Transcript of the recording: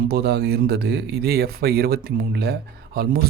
9ஆக இருந்தது. இதே FY23இல் ஆல்மோஸ்ட்.